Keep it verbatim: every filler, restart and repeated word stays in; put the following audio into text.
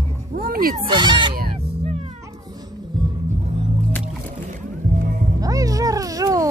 Умница моя. Ай, Жоржо.